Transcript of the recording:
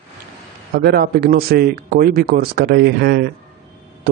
अगर आप इग्नू से कोई भी कोर्स कर रहे हैं।